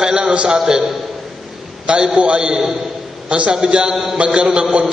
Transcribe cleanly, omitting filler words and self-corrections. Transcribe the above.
Kailangan sa atin, tayo po ay, ang sabi diyan, magkaroon ng